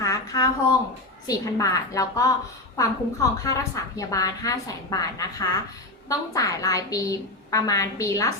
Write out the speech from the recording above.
ค่าห้อง 4,000 บาท แล้วก็ความคุ้มครองค่ารักษาพยาบาล 500,000 บาทนะคะ ต้องจ่ายรายปีประมาณปีละ